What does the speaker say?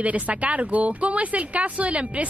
Líderes a cargo, como es el caso de la empresa.